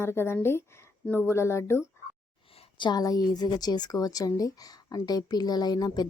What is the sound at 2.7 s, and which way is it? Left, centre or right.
Speech, left.